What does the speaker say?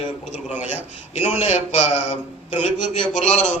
கொடுத்துருக்குறோங்க ஐயா. இன்னொன்று இப்போ பெருமைக்குரிய பொருளாளர்.